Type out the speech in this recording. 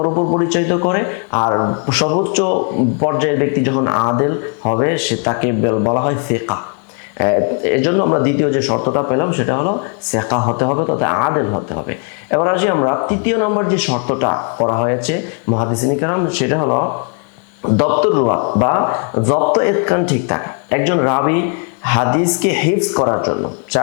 উপর পরিচালিত করে। আর সর্বোচ্চ পর্যায়ের ব্যক্তি যখন আদেল হবে সে তাকে বলা হয় ফেকা। এজন্য আমরা দ্বিতীয় যে শর্তটা পেলাম সেটা হলো সেকা হতে হবে তথা আদেল হতে হবে। এবার আসি আমরা তৃতীয় নম্বর যে শর্তটা করা হয়েছে মুহাদ্দিসিন কেরাম, সেটা হলো দপ্তর রুয়াত বা জব্দ এতকান ঠিক থাকা। একজন রাবি হাদিসকে হিফজ করার জন্য।